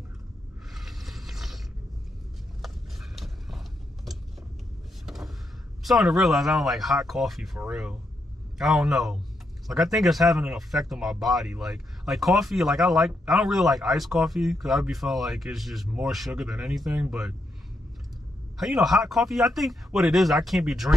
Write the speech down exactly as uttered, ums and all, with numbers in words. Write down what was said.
I'm starting to realize I don't like hot coffee for real. I don't know. Like, I think it's having an effect on my body. Like, like coffee, like I like, I don't really like iced coffee 'cause I'd be feeling like it's just more sugar than anything. But, you know, hot coffee, I think what it is, I can't be drinking.